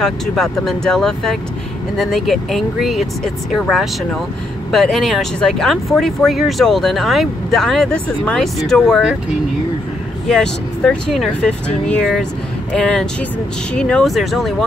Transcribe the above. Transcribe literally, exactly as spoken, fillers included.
Talk to about the Mandela effect, and then they get angry. It's it's irrational. But anyhow, she's like, I'm forty-four years old, and I, I this is my store. fifteen years. Yeah, thirteen or fifteen years, and she's she knows there's only one.